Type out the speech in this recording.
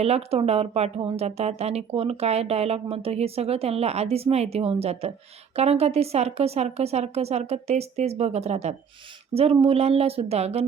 Dialogue तोंडावर पाठ होऊन जातात आणि कोण काय डायलॉग म्हणतो हे सगळं त्यांना आधीच माहिती होऊन जातं, कारण का ते सारखं सारखं सारखं सारखं तेच तेच बघत राहतात. जर मुलांनासुद्धा.